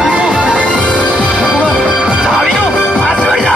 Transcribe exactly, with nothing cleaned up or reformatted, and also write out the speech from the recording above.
ここが旅の始まりだ。